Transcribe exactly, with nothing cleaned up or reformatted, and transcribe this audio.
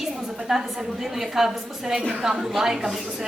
Дійсно запитатися людину, яка безпосередньо там була, яка безпосередньо.